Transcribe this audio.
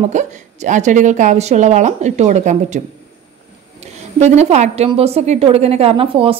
നമുക്ക് ചെടികൾക്ക് ആവശ്യമുള്ള വളം ഇട്ട് കൊടുക്കാൻ പറ്റും. അപ്പോൾ ഇതിന് ഫാക്ടംഫോസ് ഒക്കെ ഇട്ട് കൊടുക്കുന്നതിന് കാരണം.